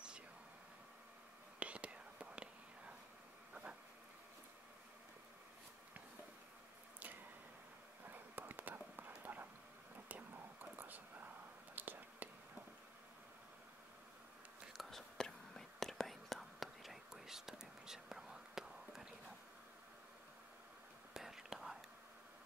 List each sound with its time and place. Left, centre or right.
1.6 s whispering: centre
8.1 s a sound: right
10.0 s whispering: right
14.7 s whispering: centre
21.1 s whispering: centre